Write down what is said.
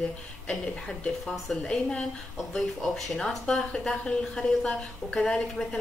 الحد الفاصل الأيمن، تضيف option ات داخل الخريطة، وكذلك مثلا.